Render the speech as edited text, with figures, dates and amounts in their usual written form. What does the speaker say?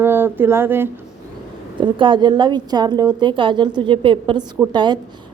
तिला ते तर काजलला विचारले होते, काजल तुझे पेपर्स कुठं आहेत?